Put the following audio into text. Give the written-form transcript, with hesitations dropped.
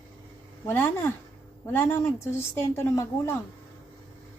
Wala na. Wala nang nagsusustento ng magulang.